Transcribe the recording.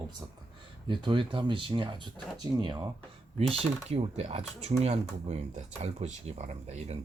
없었다. 이 도요타 미싱의 아주 특징이요. whistle 끼울 때 아주 중요한 부분입니다. 잘 보시기 바랍니다. 이런.